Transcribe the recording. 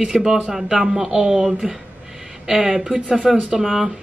Vi ska bara så här damma av, putsa fönsterna.